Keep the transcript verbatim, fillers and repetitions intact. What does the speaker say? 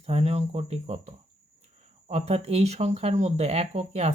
স্থানীয় অঙ্কটি কত? অর্থাৎ এই সংখ্যার মধ্যে এককে।